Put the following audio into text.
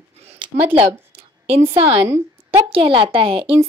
मतलब इंसान तब कहलाता है,